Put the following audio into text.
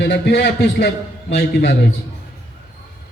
PO ऑफिसला माहिती मागायची.